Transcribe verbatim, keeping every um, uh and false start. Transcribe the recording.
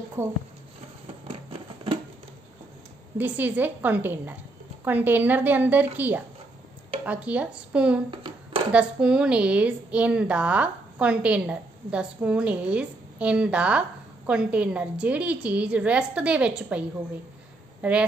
دیکھو، this is a container. Container دے اندر کی آ؟ آ کی آ؟ Spoon. The spoon is in the container. The spoon is in the container. جیہڑی چیز ریسٹ دے وچ پئی ہووے۔